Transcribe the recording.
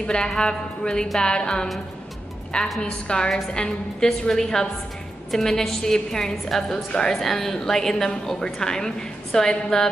But I have really bad acne scars, and this really helps diminish the appearance of those scars and lighten them over time. So I love